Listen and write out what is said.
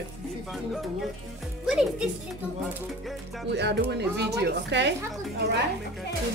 What is this little? We are doing a video, okay? All right.